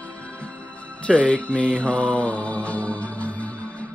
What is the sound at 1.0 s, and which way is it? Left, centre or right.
Mantra, left.